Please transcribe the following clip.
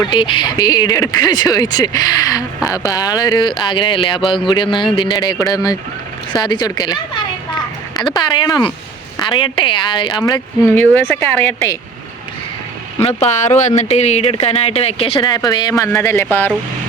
കുട്ടി വീഡിയോ എടുക്കുക ചോദിച്ച്. അപ്പോൾ ആളൊരു ആഗ്രഹമല്ലേ, അപ്പോൾ അതും കൂടി ഒന്ന് ഇതിന്റെ ഇടയിൽ കൂടെ ഒന്ന് സാധിച്ചു കൊടുക്കല്ലേ. അത് പറയണം, അറിയട്ടെ, നമ്മളെ വ്യൂവേഴ്സൊക്കെ അറിയട്ടെ. നമ്മൾ പാറു വന്നിട്ട് വീഡിയോ എടുക്കാനായിട്ട് വെക്കേഷൻ ആയപ്പോൾ വേഗം വന്നതല്ലേ പാറു.